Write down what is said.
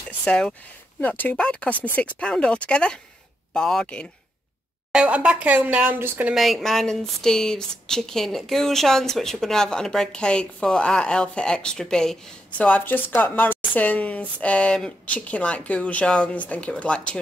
So not too bad. Cost me £6 altogether. Bargain. So I'm back home now. I'm just going to make mine and Steve's chicken goujons, which we're going to have on a bread cake for our healthy extra B. So I've just got Morrison's chicken like goujons. I think it was like